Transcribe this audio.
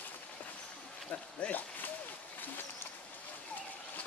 来。